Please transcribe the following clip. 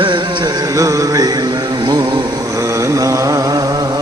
ಚೆಲುವಿನ ಮೋಹನ.